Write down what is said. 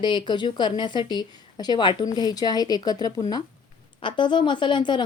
एकजीव करण्यासाठी असे वाटून घ्यायचे आहेत एकत्र पुन्हा. आता जो मसाल्यांचा रंग